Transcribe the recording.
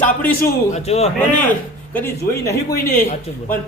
આપડીશું. સાચું. મને કદી જોઈ નહીં કોઈને. સાચું બોલ. પણ.